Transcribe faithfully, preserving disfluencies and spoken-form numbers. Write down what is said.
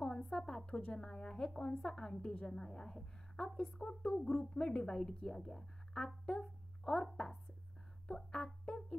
कौन सा पैथोजन आया है, कौन सा एंटीजन आया है। अब इसको टू ग्रुप में डिवाइड किया गया है, एक्टिव और पैसिव। तो एक्टिव।